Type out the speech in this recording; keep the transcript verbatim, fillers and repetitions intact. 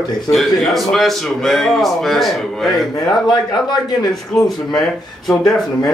So you, you special, man. Oh, you special, man. Hey, man, I like I like getting exclusive, man. So definitely, man.